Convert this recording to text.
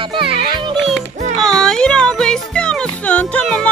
Aa, Hira abla istiyor musun? Tamam.